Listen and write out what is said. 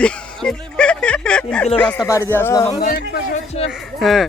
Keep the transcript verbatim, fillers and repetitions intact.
তিন কিলো রাস্তা পাড়ি দিয়ে আসলাম আমরা। হ্যাঁ।